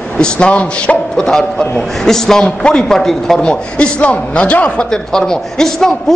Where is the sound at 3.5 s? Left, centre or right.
Centre.